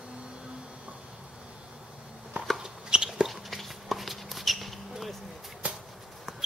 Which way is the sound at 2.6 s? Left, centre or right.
Right.